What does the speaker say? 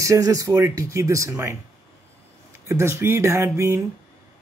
Distance is 480, keep this in mind. If the speed had been